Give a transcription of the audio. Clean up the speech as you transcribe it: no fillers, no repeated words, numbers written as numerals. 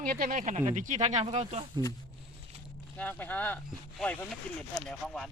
เฮ็ดจังได๋ขนาดกันที่ขี้ทางยางพวกเขาตัว ย่างไปหาอ้อยเพิ่นมากินเหรียญท่านแล้วของหวาน